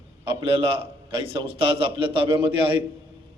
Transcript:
आपल्याला काही संस्था आज आपल्या ताब्यामध्ये आहेत.